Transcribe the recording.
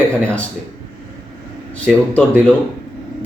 এখানে আসলে? সে উত্তর দিল,